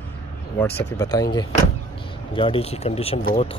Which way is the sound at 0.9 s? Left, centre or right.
Centre.